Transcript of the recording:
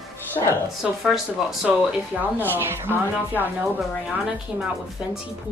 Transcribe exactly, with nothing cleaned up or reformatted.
Shut up. So first of all, so if y'all know, I don't know if y'all know, but Rihanna came out with Fenty.